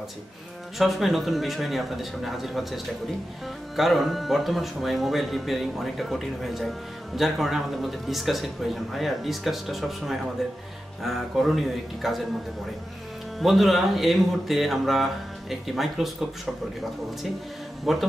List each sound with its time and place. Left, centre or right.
0.7 s speech: centre
13.4 s speech: centre
17.9 s speech: centre